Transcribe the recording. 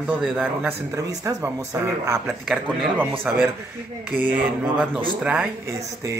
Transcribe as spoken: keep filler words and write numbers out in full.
De dar unas entrevistas, vamos a, a platicar con él, vamos a ver qué nuevas nos trae. Este.